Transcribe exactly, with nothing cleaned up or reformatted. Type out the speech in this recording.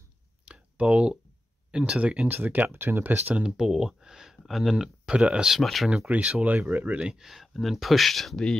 bowl into the into the gap between the piston and the bore, and then put a, a smattering of grease all over it really, and then pushed the